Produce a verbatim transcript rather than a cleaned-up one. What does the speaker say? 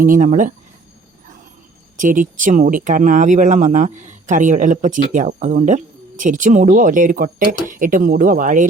ഇനി നമ്മൾ ചെരിച്ച് മൂടി, കാരണം ആവി വെള്ളം വന്നാൽ കറി എളുപ്പം ചീത്തയാവും. അതുകൊണ്ട് ചെരിച്ച് മൂടുവോ അല്ലെ ഒരു കൊട്ട ഇട്ട് മൂടുവോ വാഴയില.